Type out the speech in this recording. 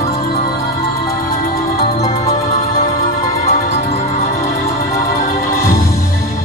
(no speech)